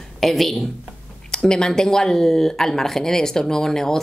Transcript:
En fin, me mantengo al margen, ¿eh?, de estos nuevos negocios.